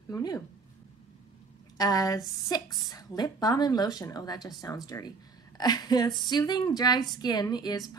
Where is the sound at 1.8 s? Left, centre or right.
Centre.